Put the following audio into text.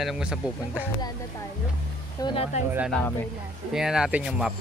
Alam ko saan pupunta. Wala na tayo. Wala tayo. Wala na kami. Tingnan natin yung map.